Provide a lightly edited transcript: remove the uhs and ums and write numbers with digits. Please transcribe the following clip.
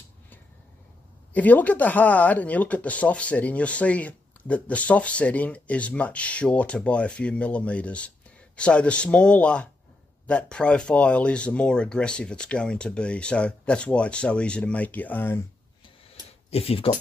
If you look at the hard and you look at the soft setting, you'll see that the soft setting is much shorter by a few millimeters. So the smaller that profile is, the more aggressive it's going to be. So that's why it's so easy to make your own if you've got